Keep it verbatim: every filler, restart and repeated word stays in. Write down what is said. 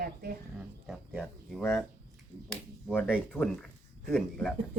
กติ อืมจับแตกถือว่า บ่บ่ได้ทุนขึ้นอีกแล้ว